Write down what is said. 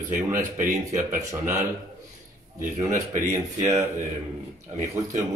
Desde una experiencia personal, desde una experiencia, a mi juicio, muy